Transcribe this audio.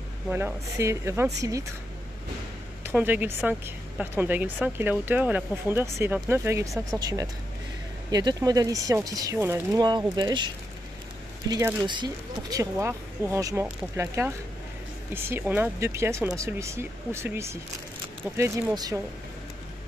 Voilà, c'est 26 litres, 30,5 par 30,5 et la hauteur, la profondeur, c'est 29,5 cm. Il y a d'autres modèles ici en tissu, on a noir ou beige, pliable aussi pour tiroir ou rangement pour placard. Ici, on a deux pièces, on a celui-ci ou celui-ci. Donc les dimensions.